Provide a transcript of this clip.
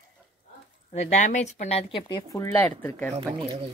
அதை டேமேஜ் பண்ணாதுக்கு அப்படியே ஃபுல்லாக எடுத்திருக்காரு பன்னீர்.